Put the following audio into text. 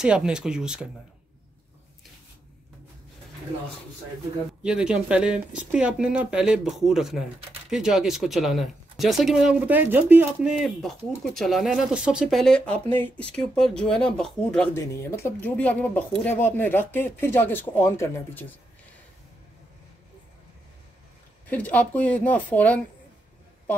आपने इसको यूज़ करना है। ग्लास को साइड पे कर। ये देखिए, हम पहले इस पर आपने ना पहले बखूर रखना है, फिर जाके इसको चलाना है। जैसा कि मैंने आपको बताया, जब भी आपने बखूर को चलाना है ना, तो सबसे पहले आपने इसके ऊपर जो है ना बखूर रख देनी है। मतलब जो भी आपके पास बखूर है वो आपने रख के फिर जाके इसको ऑन करना है पीछे से। फिर आपको ये ना फ़ौरन।